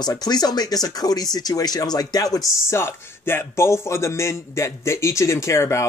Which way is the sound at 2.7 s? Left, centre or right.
Left.